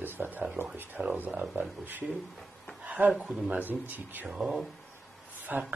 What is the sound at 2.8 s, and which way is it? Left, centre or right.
Speech, right.